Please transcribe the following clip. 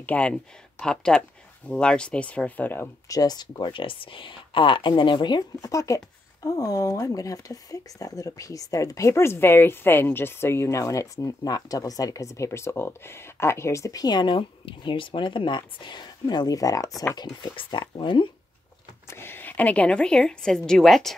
Again, popped up, large space for a photo. Just gorgeous. And then over here, a pocket. Oh, I'm going to have to fix that little piece there. The paper is very thin, just so you know, and it's not double-sided because the paper's so old. Here's the piano, and here's one of the mats. I'm going to leave that out so I can fix that one. And again, over here, it says duet.